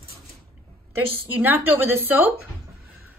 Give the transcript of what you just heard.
You knocked over the soap?